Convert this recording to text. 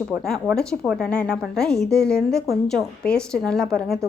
போட்டேன். உடச்சி போட்டேன்னா என்ன பண்ணுறேன், இதுலேருந்து கொஞ்சம் பேஸ்ட்டு நல்லா பாருங்கள்.